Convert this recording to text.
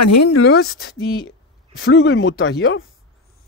Hin, löst die Flügelmutter hier.